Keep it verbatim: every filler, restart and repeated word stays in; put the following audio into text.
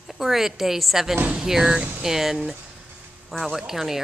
We're at day seven here in, wow, what county?